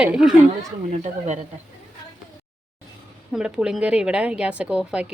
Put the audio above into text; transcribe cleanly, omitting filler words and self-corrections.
ഞങ്ങൾ ഇച്ചിരി മുന്നോട്ടൊക്കെ വരട്ടെ. നമ്മുടെ പുളിങ്കറി ഇവിടെ ഗ്യാസൊക്കെ ഓഫാക്കി.